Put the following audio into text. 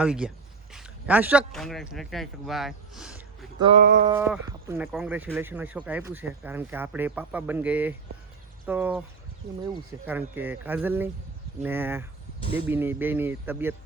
આવી ગયા અશોક. કોંગ્રેચ્યુલેશન ભાઈ. તો આપણને કોંગ્રેચ્યુલેશન અશોક આપ્યું છે, કારણ કે આપણે પાપા બન ગયે. તો એમાં એવું છે, કારણ કે કાજલની ને બેબીની બેની તબિયત.